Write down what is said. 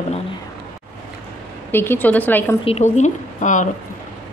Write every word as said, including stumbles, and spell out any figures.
बनाना है। देखिए चौदह सिलाई कंप्लीट हो गई है और।